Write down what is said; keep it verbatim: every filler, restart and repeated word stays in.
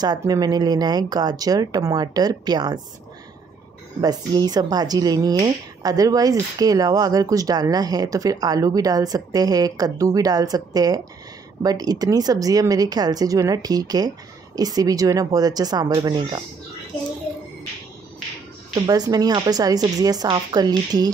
साथ में मैंने लेना है गाजर, टमाटर, प्याज, बस यही सब भाजी लेनी है। अदरवाइज़ इसके अलावा अगर कुछ डालना है तो फिर आलू भी डाल सकते हैं, कद्दू भी डाल सकते हैं, बट इतनी सब्जियां मेरे ख्याल से जो है ना ठीक है, इससे भी जो है ना बहुत अच्छा सांभर बनेगा। तो बस मैंने यहाँ पर सारी सब्जियाँ साफ़ कर ली थी।